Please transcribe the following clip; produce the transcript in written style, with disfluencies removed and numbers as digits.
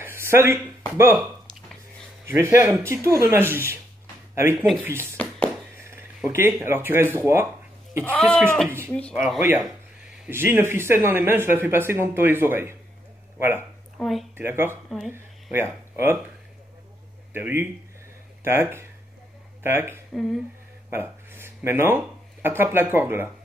Salut. Bon, je vais faire un petit tour de magie avec mon fils. Ok? Alors tu restes droit et tu fais ce que je te dis. Oui. Alors regarde, j'ai une ficelle dans les mains, je la fais passer dans tes oreilles. Voilà. Oui. T'es d'accord? Oui. Regarde, hop. T'as vu? Tac, tac. Voilà. Maintenant, attrape la corde là.